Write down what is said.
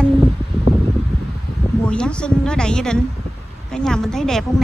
Mùa Giáng sinh đó đại gia đình. Cả nhà mình thấy đẹp không?